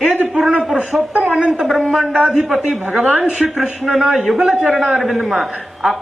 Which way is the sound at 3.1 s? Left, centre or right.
Right.